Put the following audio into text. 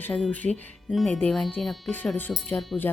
अशा दिवशी देवांची नक्कीच षोडशोपचार पूजा.